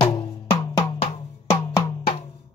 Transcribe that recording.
(no speech)